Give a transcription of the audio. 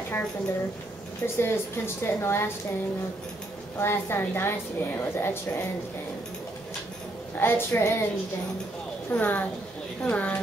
Carpenter. Chris Davis pinched it in the last game of the last time Dynasty game. It was an extra innings game. Extra innings game. Come on. Come on.